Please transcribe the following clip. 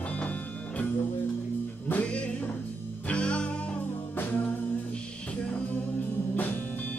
Without a show.